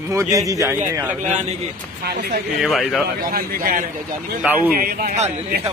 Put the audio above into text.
मोदी जी जाएंगे यहाँ। ये भाई साहब ताऊ।